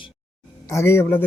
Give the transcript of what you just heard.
আগেই আপনাদের।